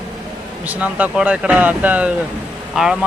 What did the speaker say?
Machine అంతా కూడా ఇక్కడ అంటే.